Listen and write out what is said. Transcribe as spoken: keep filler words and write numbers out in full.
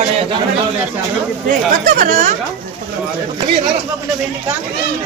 పక్క.